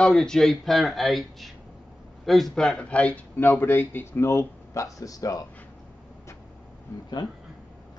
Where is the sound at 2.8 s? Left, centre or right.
Centre.